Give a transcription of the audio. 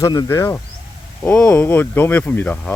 섰는데요. 오, 이거 너무 예쁩니다.